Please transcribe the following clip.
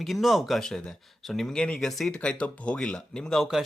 ಇನ್ನೂ ಅವಕಾಶ ಇದೆ. ಸೊ ನಿಮಗೇನು ಈಗ ಸೀಟ್ ಕೈ ತಪ್ಪು ಹೋಗಿಲ್ಲ, ನಿಮ್ಗೆ ಅವಕಾಶ.